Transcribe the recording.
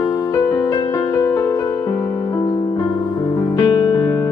(no speech)